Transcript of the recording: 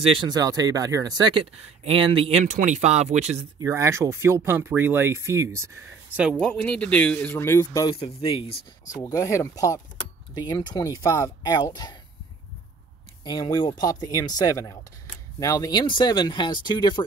Positions that I'll tell you about here in a second, and the M25, which is your actual fuel pump relay fuse. So what we need to do is remove both of these. So we'll go ahead and pop the M25 out, and we will pop the M7 out. Now the M7 has two different